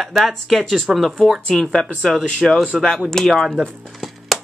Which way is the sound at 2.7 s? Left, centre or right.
Centre.